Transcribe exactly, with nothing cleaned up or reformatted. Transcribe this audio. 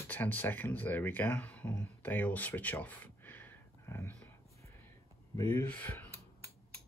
ten seconds, there we go. They all switch off. And move.